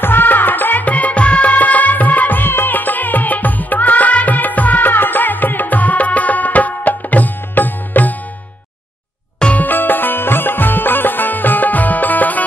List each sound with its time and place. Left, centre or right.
0.0 s music: left
9.6 s music: left